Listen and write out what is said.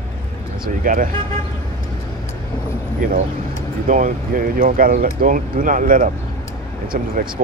And so you gotta, you know, you don't gotta let, don't, do not let up in terms of exposure.